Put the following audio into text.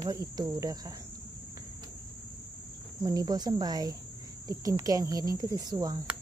ผักอีตู่เด้อค่ะ มื้อนี้บ่สำบาย ได้กินแกงเห็ดนี่คือสิส่วง